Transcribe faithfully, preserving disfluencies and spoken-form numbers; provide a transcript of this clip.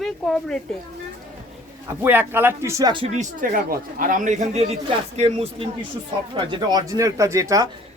খুবই কম রেটে। আপু, এক কালার টিস্যু একশো বিশ টাকা গজ। আর আমরা এখান দিয়ে দিচ্ছি আজকে মুসলিম টিস্যু সফটটা, যেটা অরিজিনালটা যেটা।